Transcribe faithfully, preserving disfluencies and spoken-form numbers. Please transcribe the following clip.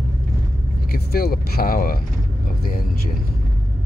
You can feel the power of the engine.